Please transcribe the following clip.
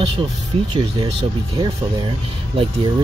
Special features there, so be careful there, like the